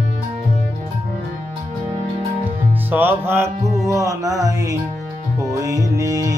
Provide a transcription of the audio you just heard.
ସଭାକୁ ଅନାଇ କୋଇଲି।